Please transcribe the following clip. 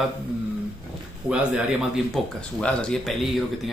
Jugadas de área más bien pocas, jugadas así de peligro que tenga.